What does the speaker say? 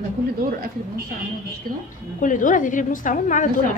أنا كل دور قافل بنص عمود مش كده؟ كل دور هتقفلي بنص عمود ما عدا الدور.